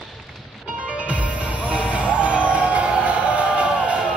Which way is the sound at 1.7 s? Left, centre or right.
Right.